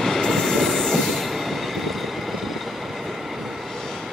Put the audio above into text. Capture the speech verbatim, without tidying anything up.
(no speech)